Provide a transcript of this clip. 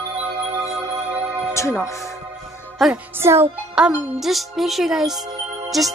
Turn off. Okay, so, just make sure you guys just